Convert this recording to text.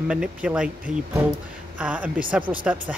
Manipulate people and be several steps